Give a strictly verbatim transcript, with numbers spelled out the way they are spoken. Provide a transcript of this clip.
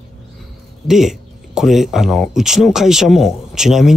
で、これ、あの、うちの会社も、ちなみに。